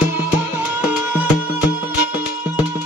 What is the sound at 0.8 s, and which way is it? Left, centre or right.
Music, centre.